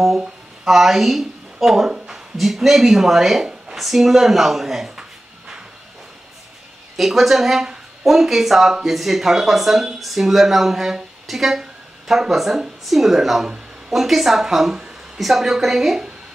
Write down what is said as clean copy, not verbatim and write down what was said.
आई और जितने भी हमारे सिंगुलर नाउन हैं, एक वचन है, उनके साथ, जैसे third person singular noun है, ठीक है, third person singular noun, उनके साथ हम किसका प्रयोग करेंगे?